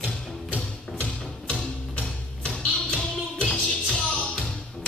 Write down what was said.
I'm going to Wichita.